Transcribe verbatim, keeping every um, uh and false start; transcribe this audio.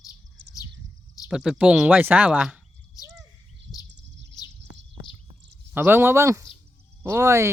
เปิดไปปงไว้ซะวะ มาเบิ้งมาเบิ้ง โอ้ย.